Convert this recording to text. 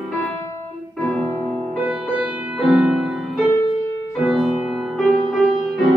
(no speech)